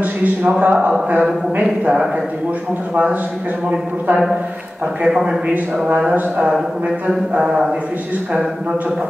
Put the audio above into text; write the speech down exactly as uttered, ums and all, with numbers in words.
Si, sinó que el que documenta aquest dibuix moltes vegades sí que és molt important perquè, com hem vist, a vegades eh, documenten eh, edificis que no ens.